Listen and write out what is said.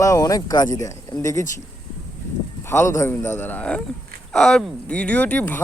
অনেক কাজে দেয়, আমি দেখেছি। ভালো থাকবেন দাদারা, হ্যাঁ? আর ভিডিওটি।